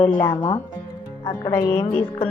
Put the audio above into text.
వెళ్ళాము. అక్కడ ఏం తీసుకున్నాం.